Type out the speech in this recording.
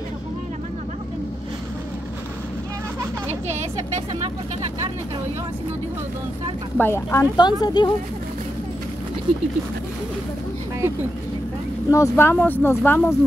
Es que ese pesa más porque es la carne, creo yo, así nos dijo don Salva. Vaya, entonces dijo. Nos vamos, nos vamos.